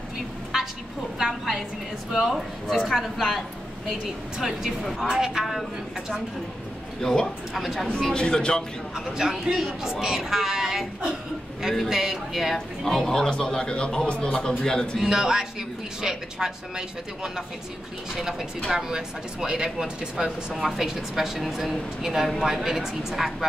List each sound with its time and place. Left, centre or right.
1.1 s speech: centre
7.0 s speech: centre
8.1 s a man's voice: centre
8.9 s speech: centre
12.5 s a man's voice: centre
15.0 s speech: centre
18.7 s speech: centre